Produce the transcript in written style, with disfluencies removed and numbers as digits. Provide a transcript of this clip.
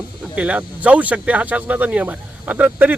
केल्या जाऊ शकते, हा शासनाचा नियम आहे. मात्र तरी.